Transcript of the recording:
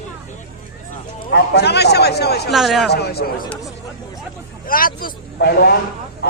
शाबाश शाबाश शाबाश. लागले, हा. पैलवान.